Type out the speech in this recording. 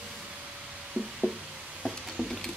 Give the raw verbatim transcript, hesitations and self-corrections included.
(no speech)